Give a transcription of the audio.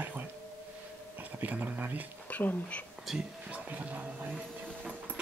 Algo, ¿eh? Me está picando la nariz. Pues vámonos. Sí, me está picando la nariz, tío.